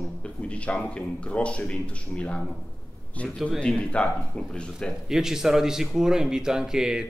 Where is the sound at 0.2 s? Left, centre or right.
Centre.